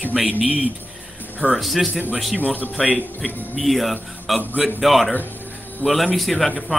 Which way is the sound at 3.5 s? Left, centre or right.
Centre.